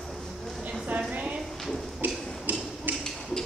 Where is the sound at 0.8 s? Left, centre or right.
Right.